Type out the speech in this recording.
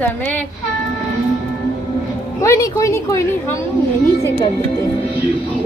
में कोई नहीं, कोई नहीं, कोई नहीं, हम यहीं से कर लेते हैं।